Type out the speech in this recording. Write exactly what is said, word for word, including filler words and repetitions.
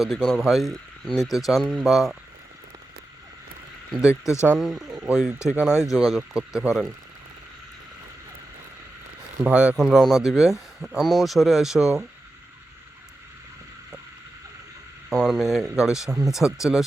যদি কোনো ভাই নিতে চান বা দেখতে চান, ওই ঠিকানায় যোগাযোগ করতে পারেন। ভাই এখন রওনা দিবে। আম্মু সরে এসো, আমার মেয়ে গাড়ির সামনে যাচ্ছিল।